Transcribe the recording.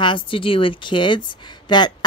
Has to do with kids that